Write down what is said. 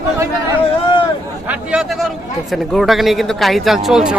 দেখছেন গরুটাকে নিয়ে কিন্তু কাহিচাল চলছে।